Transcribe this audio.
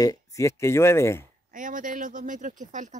Si es que llueve. Ahí vamos a tener los 2 metros que faltan.